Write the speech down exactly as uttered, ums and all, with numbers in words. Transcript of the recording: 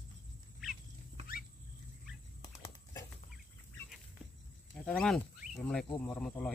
Ya teman-teman, assalamualaikum warahmatullahi.